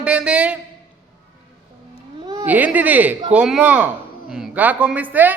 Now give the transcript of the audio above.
అంటే ఏంది? ఏంది ఇది? కొమ్ము. గా కొమ్మిస్తే?